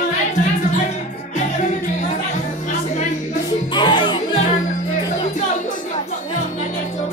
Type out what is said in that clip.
You know you get fucked up.